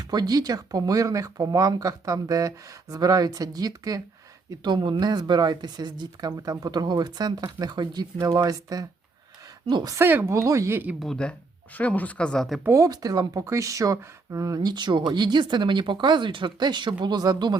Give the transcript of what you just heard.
По дітях, по мирних, по мамках, там, де збираються дітки. І тому не збирайтеся з дітками там по торгових центрах, не ходіть, не лазьте. Ну, все як було, є і буде. Що я можу сказати? По обстрілам поки що нічого. Єдине, мені показують, що те, що було задумано.